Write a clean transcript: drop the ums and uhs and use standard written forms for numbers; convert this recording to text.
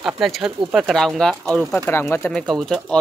अपना छत ऊपर कराऊंगा और ऊपर कराऊंगा तब मैं कबूतर और।